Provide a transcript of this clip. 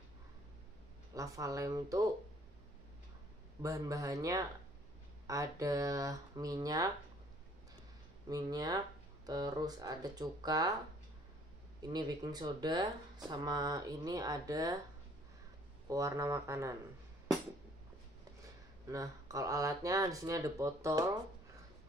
Lava lamp itu bahan-bahannya ada minyak, terus ada cuka, ini baking soda, sama ini ada pewarna makanan. Nah, kalau alatnya di sini ada botol.